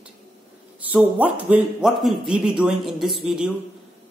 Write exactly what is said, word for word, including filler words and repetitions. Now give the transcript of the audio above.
So what will, what will we be doing in this video?